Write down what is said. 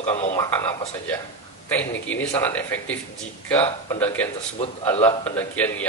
Mau makan apa saja. Teknik ini sangat efektif jika pendakian tersebut adalah pendakian.